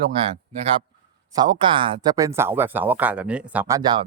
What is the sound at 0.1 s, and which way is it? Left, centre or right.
Speech, centre.